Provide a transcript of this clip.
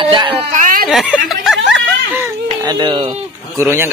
Ada. Kan. Aduh, gurunya.